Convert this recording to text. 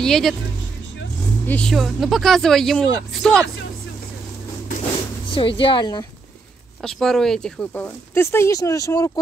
Едет. Еще. Ну показывай ему. Стоп! Все, идеально. Аж пару этих выпало. Ты стоишь, можешь ему рукой.